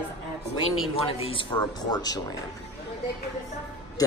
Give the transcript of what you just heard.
We need one of these for a porch lamp.